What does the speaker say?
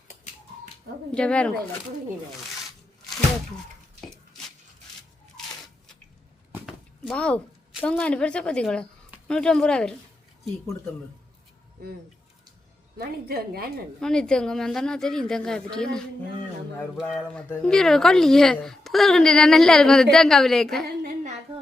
இங்கே பாருங்க. வாவ், தேங்காய் பெருசாக பார்த்தீங்களா? 150 ரூபா வரும். டீ கொடுத்தம்பு. மணி தேங்காய். மணி தேங்காய் அந்த தெரியும் தேங்காய் பற்றி என்ன. அவர் இவ்வளோ காலமாக. இங்கே ஒரு கொல்லிய முதல் நான் நல்லா இருக்கும் அந்த தேங்காய் விலைக்கு.